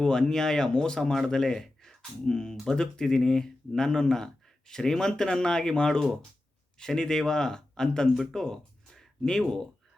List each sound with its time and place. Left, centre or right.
0.0 s speech: left
8.3 s a sound: centre
9.4 s speech: centre